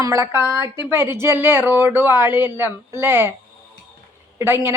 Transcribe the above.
നമ്മളെക്കാട്ടും പരിചയല്ലേ റോഡും ആളും എല്ലാം അല്ലേ? ഇവിടെ ഇങ്ങനെ.